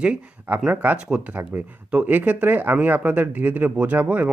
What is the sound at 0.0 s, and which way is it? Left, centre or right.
Speech, centre.